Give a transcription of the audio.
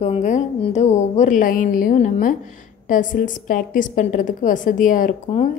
இந்த ஒவ்வொரு லைன்லேயும் நம்ம டசில்ஸ் ப்ராக்டிஸ் பண்ணுறதுக்கு வசதியாக இருக்கும்.